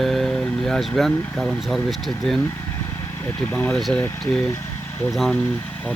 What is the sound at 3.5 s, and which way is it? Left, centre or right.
Speech, left.